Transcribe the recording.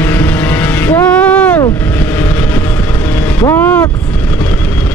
Wow! Box!